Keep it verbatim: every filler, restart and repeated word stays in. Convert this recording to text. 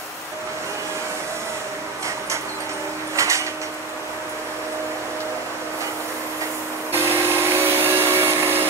(no speech)